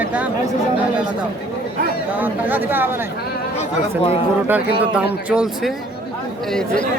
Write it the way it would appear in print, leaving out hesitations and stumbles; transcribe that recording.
দেখছেন, এই গরুটার কিন্তু দাম চলছে। এই যে।